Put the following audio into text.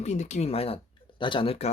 느낌이 많이 나지 않을까.